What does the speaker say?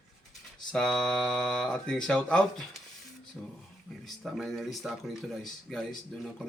Sa ating shout out. So, may lista ako dito, guys. Guys, doon ako.